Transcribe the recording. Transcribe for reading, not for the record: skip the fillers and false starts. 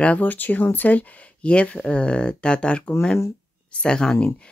Հնարավոր չի հունցել և դատարկում եմ սեղանին։